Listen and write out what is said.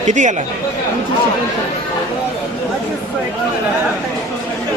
किती गेला?